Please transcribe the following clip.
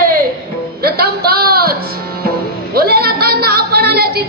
प्रथमताच भोलेनाथांना आपण आल्याची.